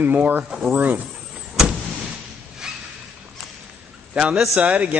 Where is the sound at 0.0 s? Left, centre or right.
Right.